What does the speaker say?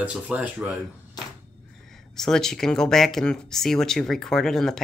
That's a flash drive. So that you can go back and see what you've recorded in the past.